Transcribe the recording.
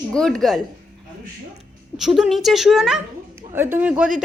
Good girl. শুধু নিচে শুয়ো না, ওই তুমি গদিতে।